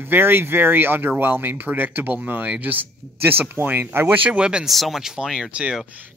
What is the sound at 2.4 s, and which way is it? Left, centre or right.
Speech, right.